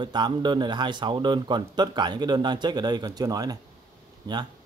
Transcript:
8 đơn này là 26 đơn, còn tất cả những cái đơn đang check ở đây còn chưa nói này nhá.